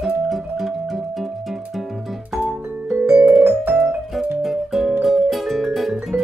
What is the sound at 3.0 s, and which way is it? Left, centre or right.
Vibraphone, right.